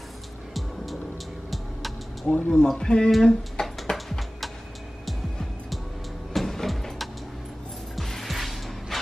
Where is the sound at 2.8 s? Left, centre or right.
Centre.